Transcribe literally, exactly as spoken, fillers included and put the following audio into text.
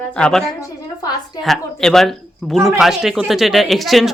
আবার সেই জন্য ফার্স্ট টাইম হ্যাঁ, এবার বুনু ফার্স্টে করতে চাই, এটা এক্সচেঞ্জ।